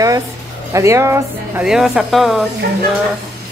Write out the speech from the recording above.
Adiós, adiós, adiós a todos. Adiós.